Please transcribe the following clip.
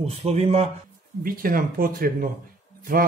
Uslovima. Biće nam potrebno 2